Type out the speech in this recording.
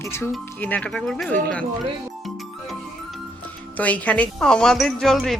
কিছু কেনাকাটা করবে, ওইগুলো আনতে। তো এইখানে আমাদের জল।